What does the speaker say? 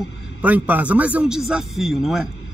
para a Inpasa. Mas é um desafio, não é?